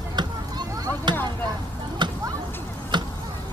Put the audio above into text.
거기는 안 가.